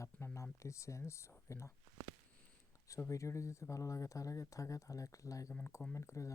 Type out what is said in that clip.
আপনার নামটি চেঞ্জ হবে না। সো ভিডিওটি যদি ভালো লাগে তাহলে একটা লাইক এবং কমেন্ট করে।